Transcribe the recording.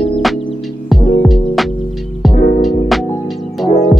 (no speech)